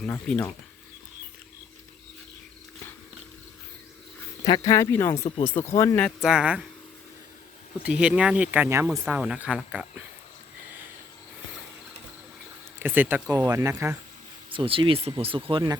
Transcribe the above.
เนาะพี่น้อง ทักทายพี่น้องสุผู้สุคนนะจ๊ะ ผู้ที่เฮ็ดงานเฮ็ดการยามมื้อเช้านะคะ แล้วก็เกษตรกรนะคะ สู้ชีวิตสุผู้สุคนนะ